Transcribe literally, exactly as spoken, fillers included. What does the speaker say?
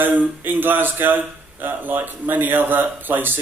In Glasgow, uh, like many other places,